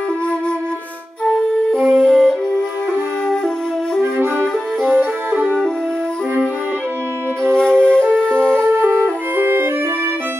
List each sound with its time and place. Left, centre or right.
1.2 s flute: centre
1.8 s music: centre
4.8 s music: right
7.4 s flute: centre
9.4 s music: right